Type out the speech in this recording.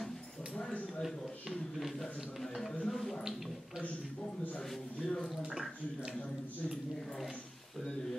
The players that they've got should be doing better than they are. There's no way they should be bottom of the table, 0 points after 2 games, having conceded more goals than anybody.